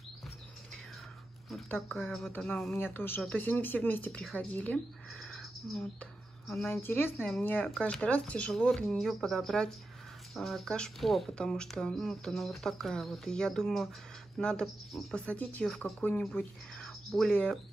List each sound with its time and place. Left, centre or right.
1.5 s speech: centre